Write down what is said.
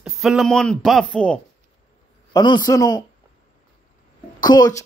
Philemon Baffour, ɔno nso no coach.